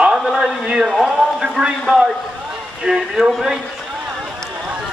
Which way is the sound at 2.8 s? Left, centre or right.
Centre.